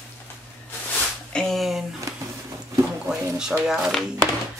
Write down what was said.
And I'm gonna go ahead and show y'all these.